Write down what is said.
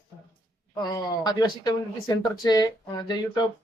आदिवासी कम्युनिटी सेंटरचे जे युट्यूब.